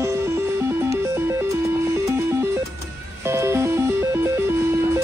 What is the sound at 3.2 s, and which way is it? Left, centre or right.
Music, centre.